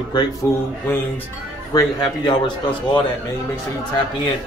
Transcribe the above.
Great food, wings, great happy hour special, all that, man. You make sure you tap in.